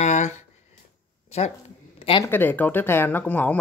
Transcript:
Add cái deco tiếp theo nó cũng hỏi.